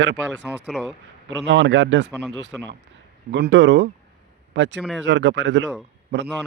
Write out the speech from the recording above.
నగరపాలక సంస్థలో బృందావన్ గార్డెన్స్ మనం చూస్తున్నాం. గుంటూరు పశ్చిమ నియోజకవర్గ పరిధిలో బృందావన్.